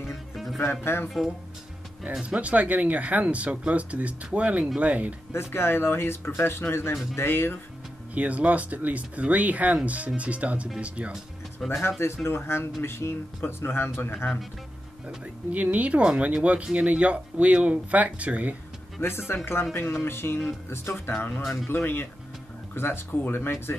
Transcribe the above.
It's very painful. Yeah, it's much like getting your hand so close to this twirling blade. This guy, though, he's professional. His name is Dave. He has lost at least 3 hands since he started this job. Yes, well, they have this new hand machine. Puts new hands on your hand. You need one when you're working in a yacht wheel factory. This is them clamping the machine, the stuff down and gluing it, because that's cool. It makes it